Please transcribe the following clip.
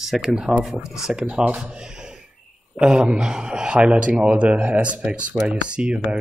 Second half of the second half, highlighting all the aspects where you see a very